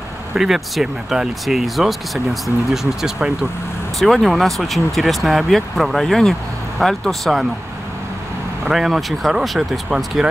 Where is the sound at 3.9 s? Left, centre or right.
Centre.